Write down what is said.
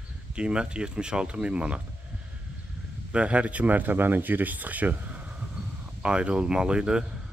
Qiymət 76 min manat. Və hər iki mərtəbənin giriş-çıxışı ayrı olmalı idi.